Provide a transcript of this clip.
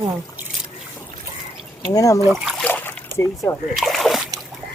അങ്ങനെ നമ്മൾ ചെയ്യിച്ച വല.